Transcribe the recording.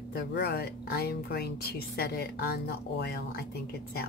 The root, I am going to set it on the oil. I think it's at